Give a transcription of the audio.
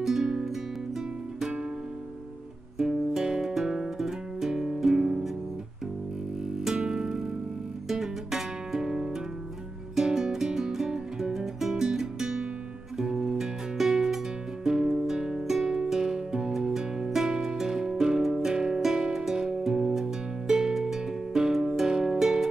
(no speech)